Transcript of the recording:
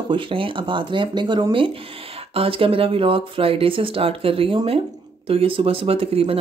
खुश रहें, आबाद रहें अपने घरों में। आज का मेरा व्लॉग फ्राइडे से स्टार्ट कर रही हूँ मैं। तो ये सुबह सुबह तकरीबन।